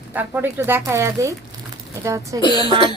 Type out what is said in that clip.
তারপরে একটু দেখাইয়া দিই। এটা হচ্ছে গিয়ে মার।